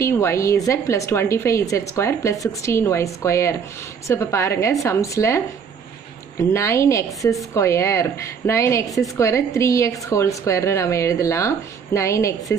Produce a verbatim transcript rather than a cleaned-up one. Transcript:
Y z plus twenty five z square plus sixteen y square. So இப்போ பாருங்கள், சம்ஸில் nine x square nine x ஸ்கொயரை three X whole ஸ்கொயர்னு நம்ம எழுதலாம். Nine X.